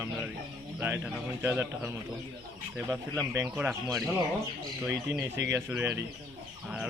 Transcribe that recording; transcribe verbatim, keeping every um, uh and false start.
আমরা প্রায় টাকা পঞ্চাশ হাজার টাকার মতো। তো ভাবছিলাম ব্যাংকও রাখবো আর, তো এইটি নিয়েছে গিয়া চুরে আর। আর।